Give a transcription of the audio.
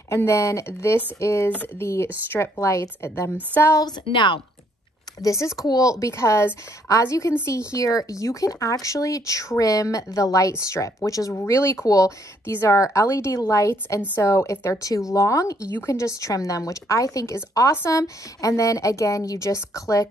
And then this is the strip lights themselves. Now, this is cool because as you can see here, you can actually trim the light strip, which is really cool. These are LED lights, and so if they're too long, you can just trim them, which I think is awesome. And then again, you just click